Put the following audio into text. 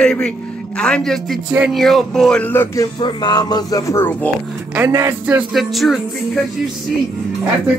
Baby, I'm just a 10-year-old boy looking for mama's approval. And that's just the truth, because you see, after